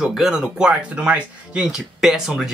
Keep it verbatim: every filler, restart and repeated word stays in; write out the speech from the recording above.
Jogando no quarto e tudo mais. Gente, peçam do